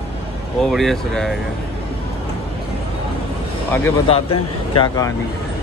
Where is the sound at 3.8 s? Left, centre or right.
Centre.